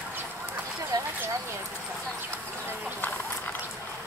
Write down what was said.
你就给他写到你的。